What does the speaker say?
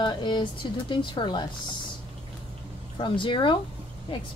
Is to do things for less. From zero.